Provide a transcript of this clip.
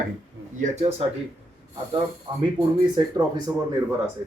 नाही. याच्यासाठी आता आम्ही पूर्वी सेक्टर ऑफिसरवर निर्भर असायचो.